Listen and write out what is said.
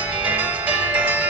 (no speech)